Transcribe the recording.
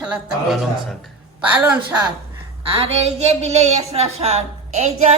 পালং শাক। পালং শাক। আর এই যে বিলাই এসরা শাক, এই যে।